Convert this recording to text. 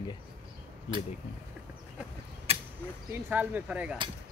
ये देखें, ये 3 साल में फरेगा।